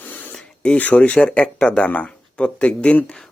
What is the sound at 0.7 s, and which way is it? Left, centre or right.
Speech, left.